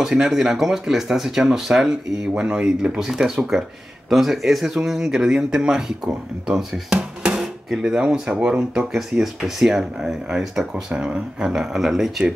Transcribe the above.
Cocinar dirán, ¿cómo es que le estás echando sal y bueno, y le pusiste azúcar? Entonces, ese es un ingrediente mágico, entonces, que le da un sabor, un toque así especial a esta cosa, ¿verdad? A la leche.